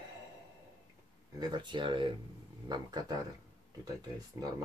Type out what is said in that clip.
Wybaczcie, ale mam katar. Tutaj to jest norma.